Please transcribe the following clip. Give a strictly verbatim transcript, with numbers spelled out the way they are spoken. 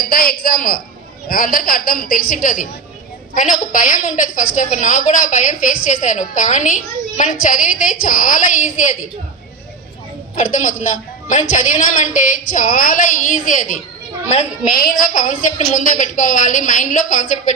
పెద్ద ఎగ్జామ్ అందరికి అర్థం తెలిసింటది, కానీ ఒక భయం ఉంటుంది. First of all నాకు కూడా ఆ భయం ఫేస్ చేశాను. కానీ మనం చదివితే చాలా ఈజీ అది, అర్థమవుతుందా? మనం చదివినామంటే చాలా ఈజీ అది. మనం మెయిన్గా కాన్సెప్ట్ ముందే పెట్టుకోవాలి, మైండ్లో కాన్సెప్ట్.